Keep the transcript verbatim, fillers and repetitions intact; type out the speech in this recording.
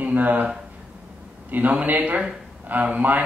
In the denominator, uh, minus.